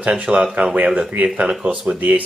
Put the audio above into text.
Potential outcome, we have the Three of Pentacles with the Ace.